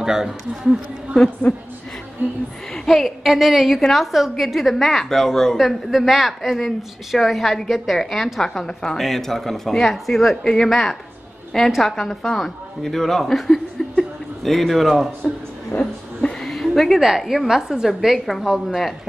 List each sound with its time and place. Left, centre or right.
0.0 s a man's voice: centre
1.5 s a woman's voice: centre
2.7 s a woman's voice: centre
13.8 s chuckle: centre
14.4 s a woman's voice: centre
15.7 s a woman's voice: left
16.3 s a sound: centre
17.2 s a woman's voice: centre